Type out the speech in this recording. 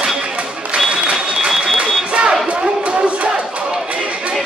战无不胜。